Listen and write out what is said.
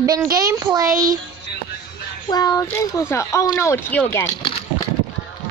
Been gameplay. Well, this was a... Oh no, it's you again.